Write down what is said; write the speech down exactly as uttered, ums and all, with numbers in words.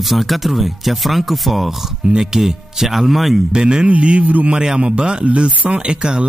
cent quatre-vingt ca Francfort, nekkee ca Allemagne. Beneen livre Mariama Ba, Le sang écarlate.